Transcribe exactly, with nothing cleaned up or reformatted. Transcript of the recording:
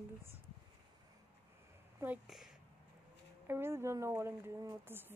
This. Like, I really don't know what I'm doing with this.